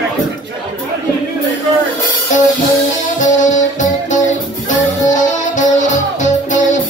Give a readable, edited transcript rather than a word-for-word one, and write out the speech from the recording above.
(no speech)